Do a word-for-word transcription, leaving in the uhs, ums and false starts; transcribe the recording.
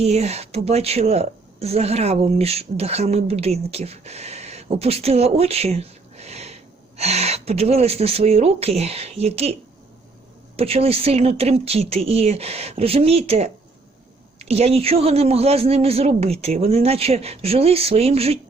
І побачила заграву між дахами будинків. Опустила очі, подивилась на свої руки, які почали сильно тремтіти. І, розумієте, я нічого не могла з ними зробити. Вони наче жили своїм життям.